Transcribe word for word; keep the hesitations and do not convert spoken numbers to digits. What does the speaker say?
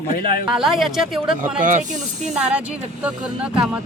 मला याच्यात एवढंच म्हणायचं की नुसती नाराजी व्यक्त करणं कामाचं.